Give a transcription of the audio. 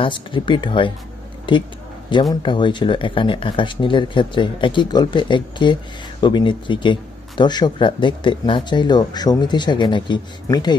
Caste repeat হয়, ঠিক যেমনটা হয়েছিল এখানে আকাশ নীলের ক্ষেত্রে। একই গল্পে একঘেয়ে অভিনেত্রীকে দর্শকরা দেখতে না চাইলেও সৌমিতৃষাকে নাকি মিঠাই।